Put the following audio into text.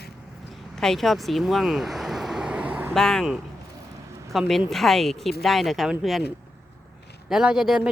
ใครชอบสีม่วง บ้าง คอมเมนต์ใต้คลิปได้นะคะเพื่อนๆ แล้วเราจะเดินไป